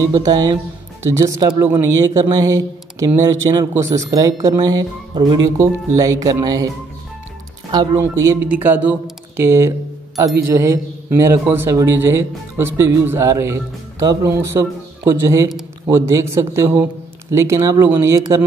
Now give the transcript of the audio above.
बताएं तो जस्ट आप लोगों ने ये करना है कि मेरे चैनल को सब्सक्राइब करना है और वीडियो को लाइक करना है। आप लोगों को ये भी दिखा दो कि अभी जो है मेरा कौन सा वीडियो जो है उस पर व्यूज़ आ रहे हैं, तो आप लोगों सब को जो है वो देख सकते हो। लेकिन आप लोगों ने ये करना।